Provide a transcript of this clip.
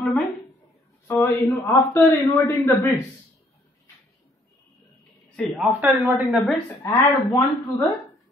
Complement. So after inverting the bits, see, after inverting the bits, add 1 to the